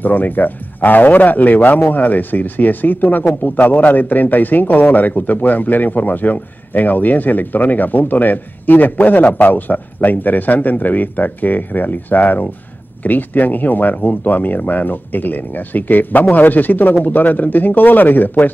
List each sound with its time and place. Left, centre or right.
0.0 s speech: left